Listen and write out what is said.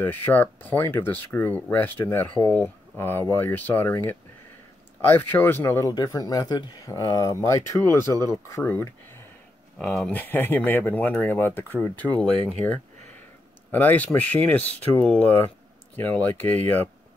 sharp point of the screw rest in that hole while you're soldering it. I've chosen a little different method. My tool is a little crude. You may have been wondering about the crude tool laying here. A nice machinist's tool, you know, like a